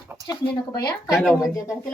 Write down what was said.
चटणी नको भैया. काय लावलंय? तिला.